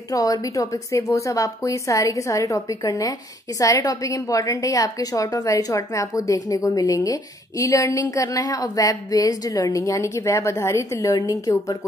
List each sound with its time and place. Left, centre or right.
0.1 s a woman's voice: left